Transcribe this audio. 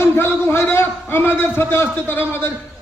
সংখ্যালঘু ভাইরা আমাদের সাথে আসছে, তারা আমাদের।